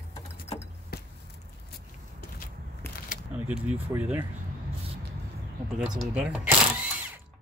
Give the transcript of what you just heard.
Not a good view for you there. Hopefully that's a little better.